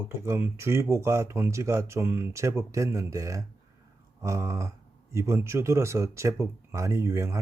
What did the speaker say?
지금 주의보가 돈지가 좀 제법 됐는데 이번 주 들어서 제법 많이 유행하는.